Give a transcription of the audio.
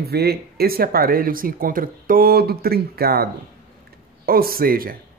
Ver, esse aparelho se encontra todo trincado, ou seja,